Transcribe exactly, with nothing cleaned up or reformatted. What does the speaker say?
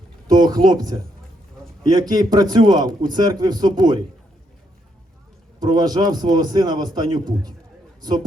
Того хлопця, який працював у церкві в соборі, проважав свого сина в останню путь. Собор.